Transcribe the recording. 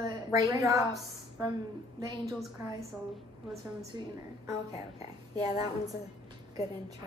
Raindrops from the Angels Cry song was from Sweetener. Okay. Yeah, that one's a good intro.